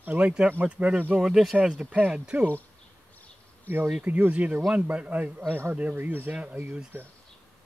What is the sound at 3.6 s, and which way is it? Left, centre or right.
Speech, right.